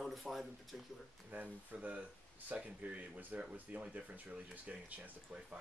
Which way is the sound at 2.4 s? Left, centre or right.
Right.